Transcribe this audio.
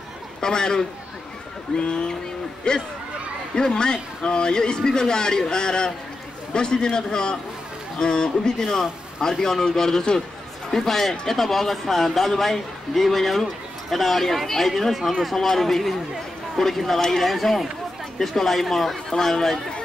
तपाईँहरू यो माइक, यो स्पिकरको अगाडि आएर बसिदिन अथवा उभिदिन हार्दिक अनुरोध गर्दछु। कृपया यता भएका दाजुभाइ दिदीबहिनीहरू यता अगाडि आइदिनुहोस्। हाम्रो समारोह फोटो खिच्न लागिरहेछौँ, त्यसको लागि म तपाईँहरूलाई।